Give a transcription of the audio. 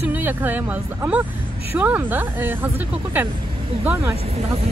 Bütünlüğü yakalayamazdı. Ama şu anda hazırlık okurken, Uludağ Üniversitesi'nde hazırlık